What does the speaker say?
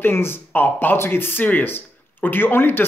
Things are about to get serious? Or do you only